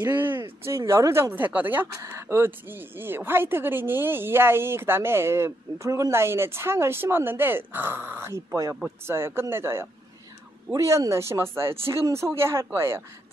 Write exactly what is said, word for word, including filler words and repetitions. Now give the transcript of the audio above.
일주일 열흘 정도 됐거든요. 어, 이, 이 화이트 그린이 이 아이, 그 다음에 붉은 라인의 창을 심었는데, 하, 이뻐요. 멋져요. 끝내줘요. 우리연느 심었어요. 지금 소개할 거예요.